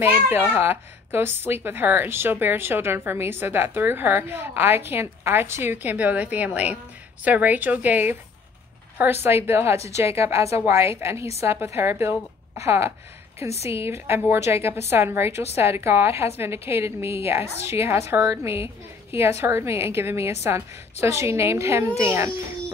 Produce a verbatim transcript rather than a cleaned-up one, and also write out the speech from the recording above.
Maid Bilhah. Go sleep with her, and she'll bear children for me, so that through her I can, I too can build a family. So Rachel gave her slave Bilhah to Jacob as a wife, and he slept with her. Bilhah conceived and bore Jacob a son. Rachel said, God has vindicated me. Yes, she has heard me. He has heard me and given me a son. So she named him Dan.